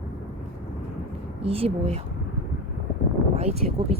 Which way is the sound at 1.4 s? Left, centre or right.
Right.